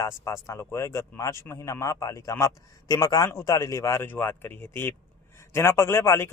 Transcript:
આસપાસના લોકોએ ગત માર્ચ મહિનામાં પાલિકામાં તે મકાન ઉતારી લેવા રજૂઆત કરી હતી, જેના પગલે પાલિકા